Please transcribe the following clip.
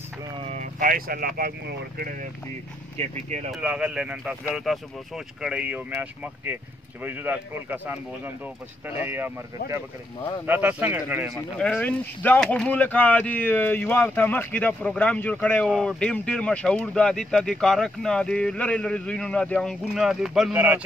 خواهش الله پاک مو ورکړی دی په دې کې پی کې له راغلی. نن تاسو ګرو تاسو به سوچ کړی یو میاشت مخکې چې به زه دا ټول کسان به وځم، ته پسې تللی یا ملګرتیا به کړی. دا تاسو څنګه کړی مطلب؟ دا خو مو لکه د یوه هفته مخکې دا پروګرام جوړ کړی او ډیم ډېر مشهور ده، دې ته د کارک نه، د لرې لرې ځایونو نه، د انګور نه، د بنو نه.